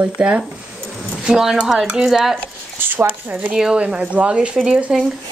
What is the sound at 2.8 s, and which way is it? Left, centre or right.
Speech, right.